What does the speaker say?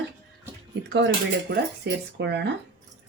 ಇದ್ಕವರೆ ಬೇಳೆ ಕೂಡ ಸೇರಿಸ್ಕೊಳ್ಳೋಣ.